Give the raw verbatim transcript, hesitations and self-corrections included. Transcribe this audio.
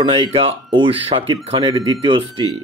নায়িকা ও শাকিব খানের দ্বিতীয় স্ত্রী।